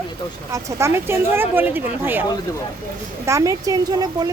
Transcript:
আচ্ছা, দামের চেঞ্জ হলে বলে দিবেন ভাইয়া। বলে দেবো। দামের চেঞ্জ হলে বলে।